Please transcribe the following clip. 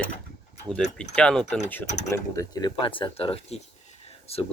Буде підтягнуто, нічого тут не буде тіліпатися, тарахтіть. Все.